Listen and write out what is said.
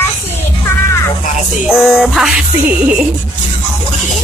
สีค่ะ โอภาสี โอภาสี